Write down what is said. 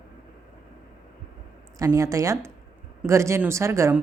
आणि आता यात गरजेनुसार गरम.